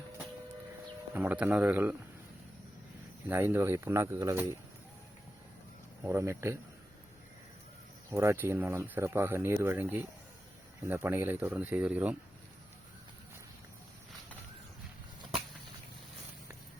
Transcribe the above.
நம்மளோட தென்னவர்கள் இந்த 5 வகை புண்ணாக்கு கலவை உரமிட்டு ஊராட்சியின் மூலம் சிறப்பாக நீர் வழங்கி இந்த பணிகளை தொடர்ந்து செய்து வருகிறோம்.